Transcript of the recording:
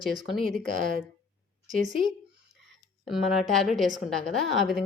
చేసుకొని ఇది చేసి మన ట్యాబ్లెట్ వేసుకుంటాం కదా, ఆ విధంగా.